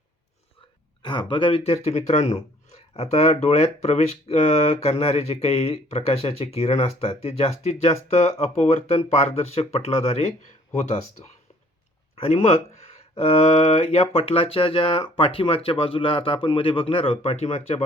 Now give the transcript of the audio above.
हां, बघा विद्यार्थी मित्रांनो, आता डोळ्यात प्रवेश करणारे जे काही प्रकाशाचे किरण असतात ते जास्तीत जास्त अपवर्तन पारदर्शक पटलाद्वारे होत असतो. आणि मग या पटलाच्या ज्या पाठीमागच्या बाजूला, आता आपण मध्ये बघणार आहोत, पाठीमागच्या.